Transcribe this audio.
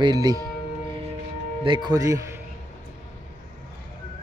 हवेली देखो जी।